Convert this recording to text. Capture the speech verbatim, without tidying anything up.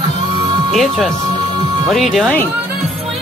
Beatrice, what are you doing?